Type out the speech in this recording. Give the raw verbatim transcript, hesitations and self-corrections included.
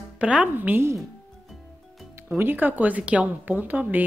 Pra mim, a única coisa que é um ponto a menos.